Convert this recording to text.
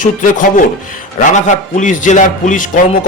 সূত্রে খবর, রানাঘাট পুলিশ জেলার পুলিশ কর্মকর্তা।